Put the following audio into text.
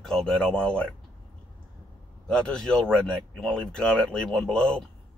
Called that all my life. About this, you old redneck. You want to leave a comment, leave one below.